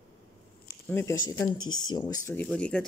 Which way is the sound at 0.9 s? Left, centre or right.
Centre.